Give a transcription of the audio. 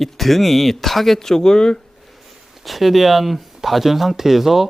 이 등이 타겟 쪽을 최대한 봐준 상태에서.